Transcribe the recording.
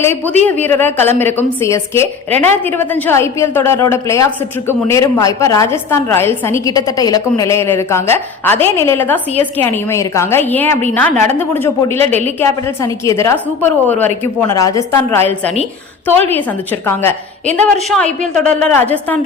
புதிய வீரரை களமிறக்கும் CSK. 2025 IPL தொடரோட play off சுற்றுக்கு முன்னேறும் வாய்ப்பை ராஜஸ்தான் ராயல்ஸ் அணி கிட்டத்தட்ட இழக்கும் நிலையில இருக்காங்க. அதே நிலையில தான் சிஎஸ்கே அணியுமே இருக்காங்க. ஏன் அப்படின்னா, நடந்து முடிஞ்ச போட்டியில டெல்லி கேபிட்டல்ஸ் அணிக்கு எதிராக சூப்பர் ஓவர் வரைக்கும் போன ராஜஸ்தான் ராயல்ஸ் அணி தோல்வியை சந்திச்சிருக்காங்க. இந்த வருஷம் ஐபிஎல் தொடர்ல ராஜஸ்தான்